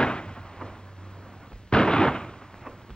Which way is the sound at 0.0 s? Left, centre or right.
Left.